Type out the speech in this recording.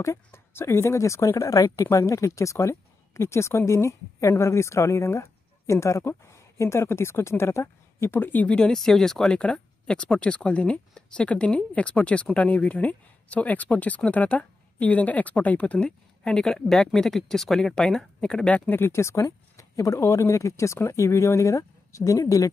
Okay, so ఈ విధంగా చేసుకొని ఇక్కడ right tick mark మీద క్లిక్ చేసుకోవాలి. క్లిక్ చేసుకొని దీన్ని ఎండ్ వరకు తీసుకురావాలి. ఈ విధంగా ఇంతవరకు తీసుకొచ్చిన తర్వాత ఇప్పుడు ఈ వీడియోని సేవ్ చేసుకోవాలి. ఇక్కడ ఎక్స్పోర్ట్ చేసుకోవాలి దీన్ని. సో ఇక్కడ దీన్ని ఎక్స్పోర్ట్ చేసుకుంటాను ఈ వీడియోని. సో ఎక్స్పోర్ట్ చేసుకున్న తర్వాత ఈ విధంగా ఎక్స్పోర్ట్ అయిపోతుంది. అండ్ ఇక్కడ బ్యాక్ మీద క్లిక్ చేసుకోవాలి. ఇక్కడ పైన ఇక్కడ బ్యాక్ మీద క్లిక్ చేసుకొని ఇప్పుడు ఓవర్ మీద క్లిక్ చేసుకున్న ఈ వీడియో ఉంది కదా, సో దీన్ని డిలీట్.